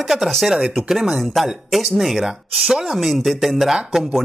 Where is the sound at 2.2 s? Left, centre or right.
Centre.